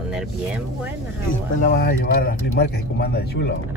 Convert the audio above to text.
Poner bien buenas. Y después la vas a llevar a las flea market y como anda de chula.